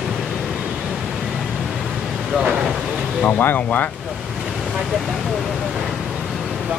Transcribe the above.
Ngon quá, ngon quá.